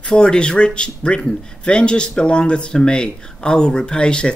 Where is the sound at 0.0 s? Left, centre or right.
Centre.